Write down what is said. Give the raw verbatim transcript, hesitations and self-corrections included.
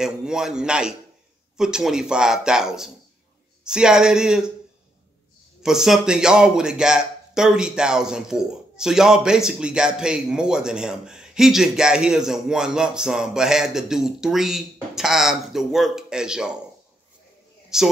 In one night for twenty-five thousand dollars. See how that is? For something y'all would have got thirty thousand dollars for. So y'all basically got paid more than him. He just got his in one lump sum, but had to do three times the work as y'all. So